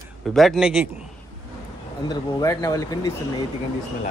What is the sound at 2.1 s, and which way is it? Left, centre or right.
Speech, centre.